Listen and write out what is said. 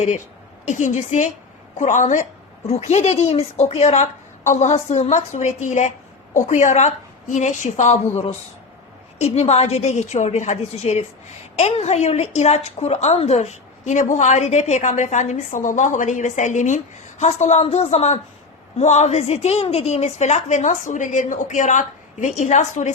Verir. İkincisi, Kur'an'ı rukiye dediğimiz okuyarak, Allah'a sığınmak suretiyle okuyarak yine şifa buluruz. İbn-i Mace'de geçiyor bir hadis-i şerif. En hayırlı ilaç Kur'an'dır. Yine Buhari'de Peygamber Efendimiz sallallahu aleyhi ve sellemin hastalandığı zaman Muavvizeteyn dediğimiz Felak ve Nas surelerini okuyarak ve İhlas suresi